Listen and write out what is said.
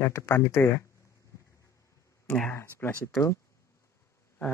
Depan itu ya. Nah, sebelah situ.